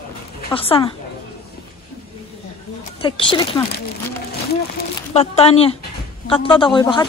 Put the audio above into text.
Baksana. Tek kişilik mi? Battaniye. Katla da koy bak.